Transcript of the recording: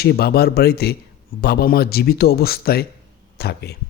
সে বাবার বাড়িতে বাবা মা জীবিত অবস্থায় থাকে।